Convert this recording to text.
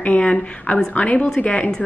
And I was unable to get into